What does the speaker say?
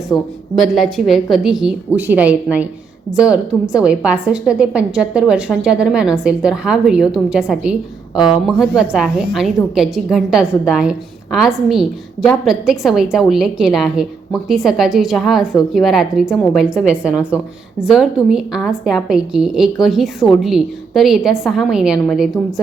असो, बदलाची वेळ कधीही उशिरा येत नाही. जर तुमचं वय 65 ते 75 वर्षांच्या दरम्यान असेल तर हा व्हिडिओ तुमच्यासाठी महत्त्वाचा आहे आणि धोक्याची घंटासुद्धा आहे. आज मी ज्या प्रत्येक सवयीचा उल्लेख केला आहे, मग ती सकाळची चहा असो किंवा रात्रीचं मोबाईलचं व्यसन असो, जर तुम्ही आज त्यापैकी एकही सोडली तर येत्या 6 महिन्यांमध्ये तुमचं